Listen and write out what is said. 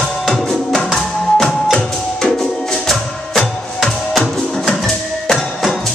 (no speech)